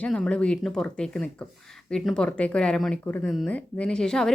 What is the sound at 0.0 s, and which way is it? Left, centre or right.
Speech, centre.